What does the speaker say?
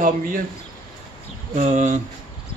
Haben wir.